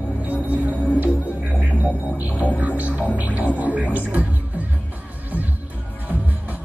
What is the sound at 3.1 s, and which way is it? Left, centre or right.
Speech, right.